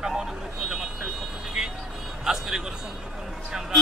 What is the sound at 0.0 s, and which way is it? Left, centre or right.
Vehicle, centre.